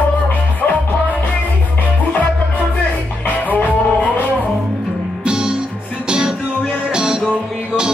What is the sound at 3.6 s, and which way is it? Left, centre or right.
Music, left.